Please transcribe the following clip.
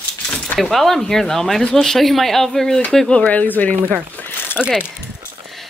Okay, while I'm here though, might as well show you my outfit really quick while Riley's waiting in the car. Okay.